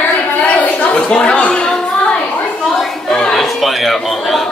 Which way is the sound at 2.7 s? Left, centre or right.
Centre.